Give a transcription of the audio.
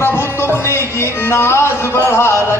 प्रभु तुमने ये नाज बढ़ा।